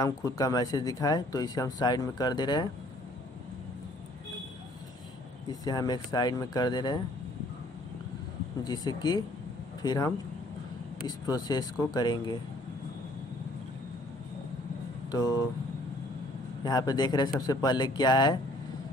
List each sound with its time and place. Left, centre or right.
0.0 s speech: centre
5.5 s speech: centre
8.6 s speech: centre
15.0 s speech: centre
16.6 s speech: centre